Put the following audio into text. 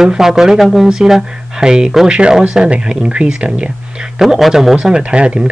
會發覺呢間公司咧係嗰個 share outstanding 係 increase 緊嘅。咁我就冇深入睇下點。